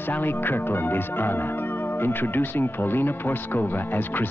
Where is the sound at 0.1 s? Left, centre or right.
Left.